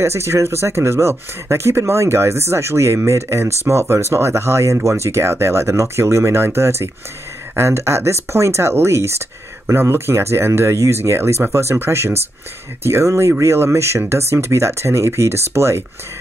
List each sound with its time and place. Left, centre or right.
0.0 s speech: right